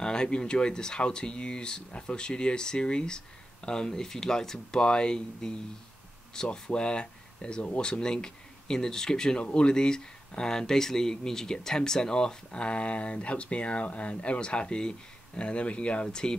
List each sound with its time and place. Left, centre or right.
0.0 s speech: centre
16.1 s speech: centre